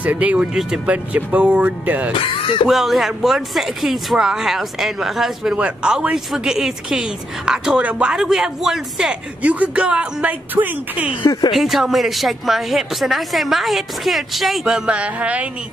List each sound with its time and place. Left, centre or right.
0.0 s speech: centre
2.1 s speech: left
2.7 s speech: centre
11.5 s speech: centre